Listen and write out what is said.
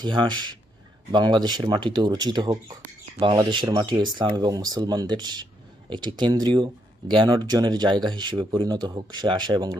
ইতিহাস বাংলাদেশের মাটিতেও রচিত হোক, বাংলাদেশের মাটি ইসলাম এবং মুসলমানদের একটি কেন্দ্রীয় জ্ঞান অর্জনের জায়গা হিসেবে পরিণত হোক, সে আশা এবং।